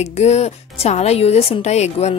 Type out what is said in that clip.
Egg చాలా uses ఉంటాయి egg వల్ల.